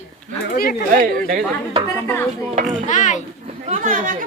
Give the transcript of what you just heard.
এই।